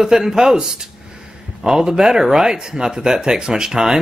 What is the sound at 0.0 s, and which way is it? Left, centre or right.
Speech, centre.